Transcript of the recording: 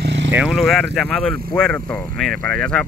En un lugar llamado El Puerto. Mire, para allá se va.